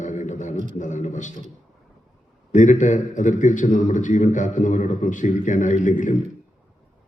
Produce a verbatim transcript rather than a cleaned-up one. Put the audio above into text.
ആകേണ്ടതാണ് എന്നതാണ് വാസ്തവം. നേരിട്ട് അതിർത്തിയിൽ ചെന്ന് നമ്മുടെ ജീവൻ കാക്കുന്നവരോടൊപ്പം സേവിക്കാനായില്ലെങ്കിലും.